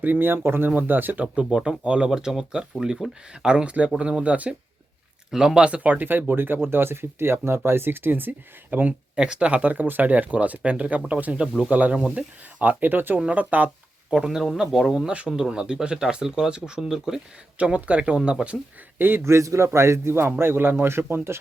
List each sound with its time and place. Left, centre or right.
0.0 s speech: right
1.5 s speech: centre
5.3 s speech: centre
5.5 s speech: right
8.9 s speech: centre; by 13.7 s right
14.1 s speech: centre
17.6 s speech: right
18.9 s speech: right
19.2 s a man's voice: right